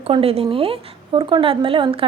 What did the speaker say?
ಹುರ್ಕೊಂಡಿದ್ದೀನಿ. ಹುರ್ಕೊಂಡಾದ್ಮೇಲೆ ಒಂದು.